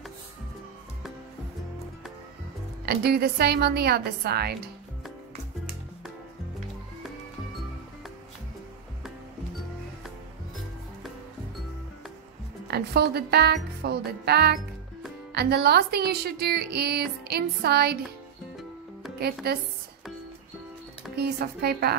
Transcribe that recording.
And do the same on the other side. And fold it back, fold it back. And the last thing you should do is inside, get this piece of paper.